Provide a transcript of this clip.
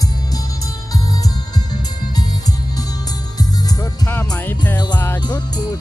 ชุดผ้าไหมแพรวาชุดภู